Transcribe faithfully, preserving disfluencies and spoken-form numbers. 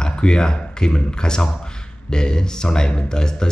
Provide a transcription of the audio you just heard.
Quy rờ khi mình khai xong để sau này mình tới tới.